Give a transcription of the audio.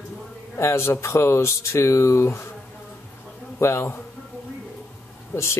as opposed to, well, let's see.